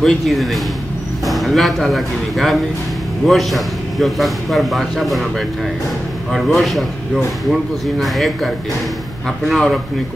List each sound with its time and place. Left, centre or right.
0.0 s a man's voice: centre
6.3 s a man's voice: centre